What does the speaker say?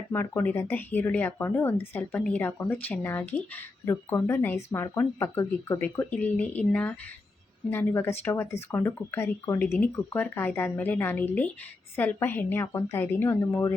ಮಾಡ್ಕೊಂಡಿರೋಂಥ ಈರುಳ್ಳಿ ಹಾಕ್ಕೊಂಡು ಒಂದು ಸ್ವಲ್ಪ ನೀರು ಹಾಕ್ಕೊಂಡು ಚೆನ್ನಾಗಿ ರುಬ್ಕೊಂಡು ನೈಸ್ ಮಾಡ್ಕೊಂಡು ಪಕ್ಕಕ್ಕೆ ಇಕ್ಕೋಬೇಕು. ಇಲ್ಲಿ ಇನ್ನು ನಾನಿವಾಗ ಸ್ಟವ್ ಹತ್ತಿಸ್ಕೊಂಡು ಕುಕ್ಕರ್ ಇಕ್ಕೊಂಡಿದ್ದೀನಿ. ಕುಕ್ಕರ್ ಕಾಯ್ದಾದಮೇಲೆ ನಾನಿಲ್ಲಿ ಸ್ವಲ್ಪ ಎಣ್ಣೆ ಹಾಕ್ಕೊತಾ ಇದ್ದೀನಿ. ಒಂದು 3.